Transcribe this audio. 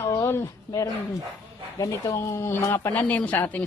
All, meron ganitong mga pananim sa ating.